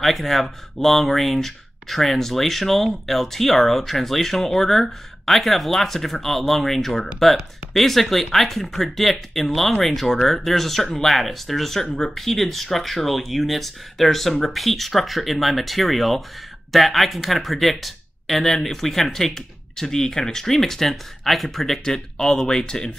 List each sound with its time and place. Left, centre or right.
0.0 s speech: centre